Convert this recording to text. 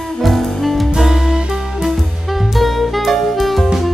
(no speech)